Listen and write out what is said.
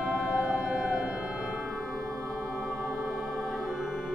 (no speech)